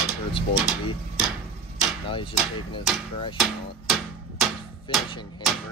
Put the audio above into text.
Where it's supposed to be. Now he's just taking his thresh out, his finishing hammer.